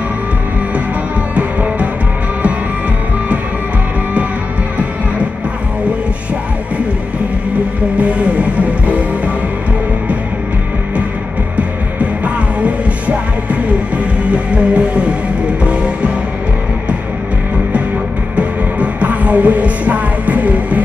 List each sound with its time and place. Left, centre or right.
1.3 s music: right
8.0 s music: right
12.5 s music: right
18.3 s music: right